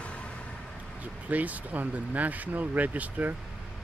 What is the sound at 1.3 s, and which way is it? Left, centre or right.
Speech, centre.